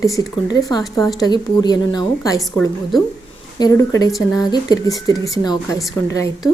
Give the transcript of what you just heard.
ಇಟ್ಕೊಂಡ್ರೆ ಫಾಸ್ಟಾಗಿ ಪೂರಿಯನ್ನು ನಾವು ಕಾಯಿಸ್ಕೊಳ್ಬೋದು. ಎರಡು ಕಡೆ ಚೆನ್ನಾಗಿ ತಿರುಗಿಸಿ ತಿರುಗಿಸಿ ನಾವು ಕಾಯಿಸ್ಕೊಂಡ್ರೆ ಆಯಿತು.